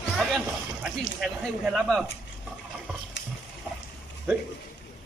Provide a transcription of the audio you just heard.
เอากันอาชีพแคนให้กูแคนรับเปล่า เฮ้ย